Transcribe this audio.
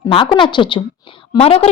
నాకు నచ్చొచ్చు, మరొకరికి.